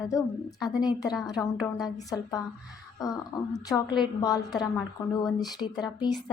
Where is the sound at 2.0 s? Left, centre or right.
Centre.